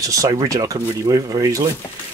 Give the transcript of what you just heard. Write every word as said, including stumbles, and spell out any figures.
It's just so rigid I couldn't really move it very easily.